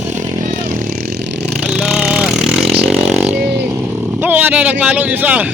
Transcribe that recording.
Allah. Tuwa na nagpalo isa.